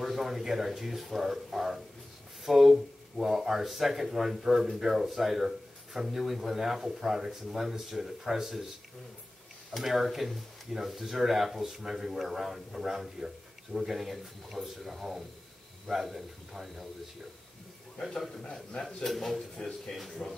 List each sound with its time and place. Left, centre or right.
0.0 s speech: centre
9.8 s speech: centre
18.0 s speech: centre
19.0 s speech: centre